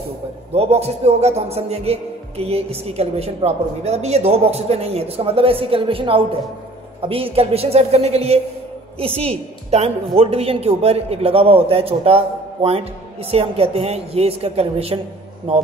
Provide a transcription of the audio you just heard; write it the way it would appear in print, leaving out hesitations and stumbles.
के ऊपर। दो बॉक्सेस पे होगा तो हम समझेंगे कि ये इसकी कैलिब्रेशन प्रॉपर होगी। अभी ये दो बॉक्सेस पे नहीं है तो इसका मतलब है इसकी कैलिब्रेशन आउट है। अभी कैलिब्रेशन सेट करने के लिए इसी time volt division के ऊपर एक लगा हुआ होता है छोटा पॉइंट, इसे हम कहते हैं ये इसका कैलिब्रेशन नॉब।